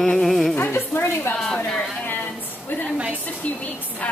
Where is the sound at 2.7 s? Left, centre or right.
Left.